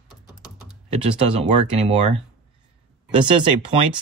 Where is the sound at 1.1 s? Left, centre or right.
Centre.